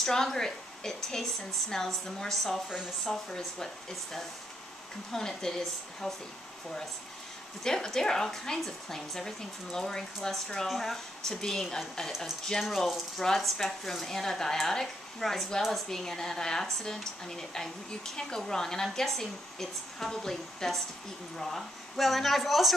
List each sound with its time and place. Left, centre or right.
0.0 s a woman's voice: centre
7.6 s a woman's voice: centre
13.2 s a woman's voice: centre